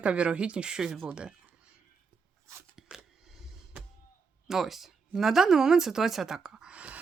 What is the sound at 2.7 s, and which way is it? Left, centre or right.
Scissors, centre.